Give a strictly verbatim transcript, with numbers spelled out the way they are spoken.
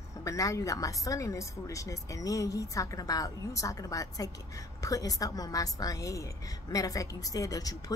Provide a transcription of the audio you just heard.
But now you got my son in this foolishness, and then he talking about, you talking about taking, putting something on my son's head. Matter of fact, you said that you put.